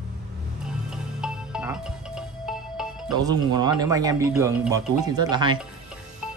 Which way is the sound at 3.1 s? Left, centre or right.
Centre.